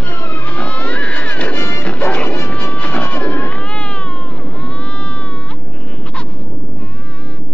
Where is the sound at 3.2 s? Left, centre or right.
Centre.